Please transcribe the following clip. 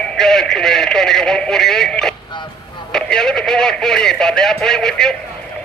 Guys, come here. You're trying to get 148? Yeah, looking for 148, Bob. They operate with you?